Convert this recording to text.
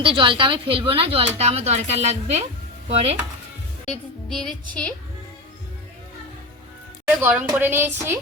কিন্তু জলটা আমি ফেলবো না, জলটা আমার দরকার লাগবে পরে। দিয়ে দিচ্ছি। গরম করে নিয়েছি।